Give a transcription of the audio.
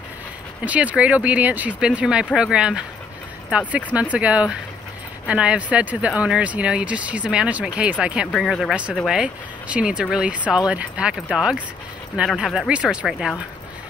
And she has great obedience. She's been through my program about 6 months ago. And I have said to the owners, you know, she's a management case. I can't bring her the rest of the way. She needs a really solid pack of dogs, and I don't have that resource right now.